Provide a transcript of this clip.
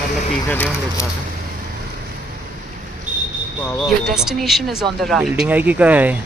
मला पिझ्झा देऊन देतो आता. Your destination is on the right. Building आहे की काय आहे?